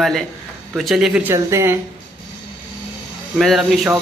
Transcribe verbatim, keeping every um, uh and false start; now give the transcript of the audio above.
वाले। तो चलिए फिर चलते हैं। मैं ज़रा अपनी शॉप।